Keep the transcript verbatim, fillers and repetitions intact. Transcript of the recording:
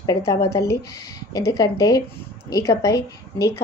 పెడతావా తల్లి? ఎందుకంటే ఇకపై నీ.